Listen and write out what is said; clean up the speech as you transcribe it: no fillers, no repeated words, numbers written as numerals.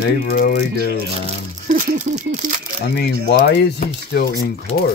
They really do, man. I mean, why is he still in court?